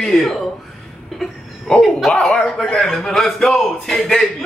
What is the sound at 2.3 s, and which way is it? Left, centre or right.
Speech, centre.